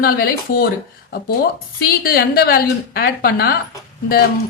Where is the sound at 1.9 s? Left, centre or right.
Left.